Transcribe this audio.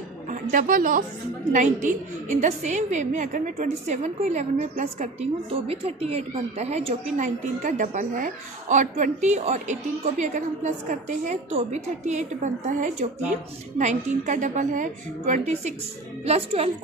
Double of 19। In the same way में अगर मैं 27 को 11 में प्लस करती हूँ तो भी 38 बनता है, जो कि 19 का डबल है। और 20 और 18 को भी अगर हम प्लस करते हैं तो भी 38 बनता है, जो कि 19 का डबल है। 26 प्लस 12।